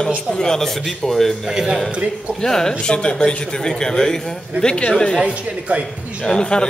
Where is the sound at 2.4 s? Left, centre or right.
Centre.